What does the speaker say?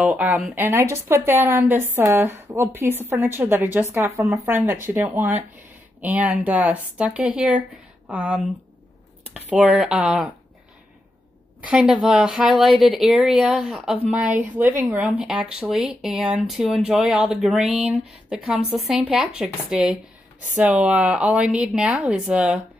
And I just put that on this little piece of furniture that I just got from a friend that she didn't want, and stuck it here for kind of a highlighted area of my living room, actually, and to enjoy all the green that comes with St. Patrick's Day. So all I need now is a